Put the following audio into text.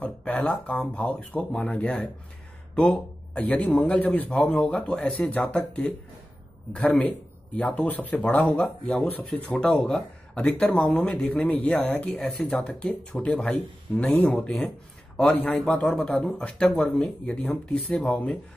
और पहला काम भाव इसको माना गया है। तो यदि मंगल जब इस भाव में होगा तो ऐसे जातक के घर में या तो वो सबसे बड़ा होगा या वो सबसे छोटा होगा। अधिकतर मामलों में देखने में यह आया कि ऐसे जातक के छोटे भाई नहीं होते हैं। और यहाँ एक बात और बता दूं, अष्टक वर्ग में यदि हम तीसरे भाव में